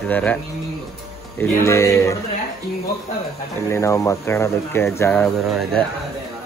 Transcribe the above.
ಇದ್ದಾರೆ. ಇಲ್ಲಿ ನಾವು ಮಕ್ಕಳದಕ್ಕೆ ಜಾಗ ಇದೆ.